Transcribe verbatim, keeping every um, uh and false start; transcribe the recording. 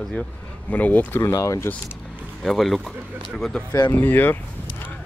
Here. I'm gonna walk through now and just have a look. We got the family here.